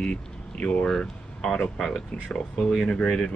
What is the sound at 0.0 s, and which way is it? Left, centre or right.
Speech, left.